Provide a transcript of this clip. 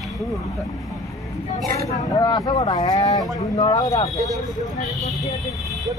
আছে কটা? এক দুই নড়া আছে।